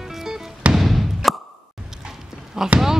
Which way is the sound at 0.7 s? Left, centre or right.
Centre.